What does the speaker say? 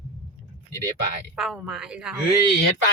นี่เด้ป้าย เป้าหมายเรา เฮ้ย เห็นป้าย